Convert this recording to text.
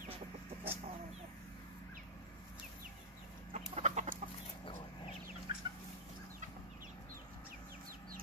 Go in there.